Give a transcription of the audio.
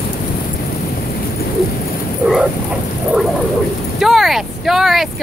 Doris, Doris,